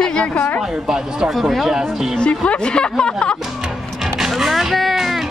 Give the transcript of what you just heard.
Your car? Inspired by the Starcourt Jazz team. She flipped you off. 11.